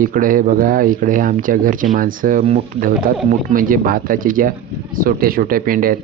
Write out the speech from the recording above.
इकडे हे बघा, इकडे हे आमच्या घरचे माणसं मूठ धवतात. मूठ म्हणजे भाताचे ज्या छोट्या छोट्या पेंड्या आहेत.